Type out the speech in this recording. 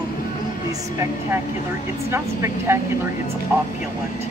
Absolutely spectacular. It's not spectacular, it's opulent.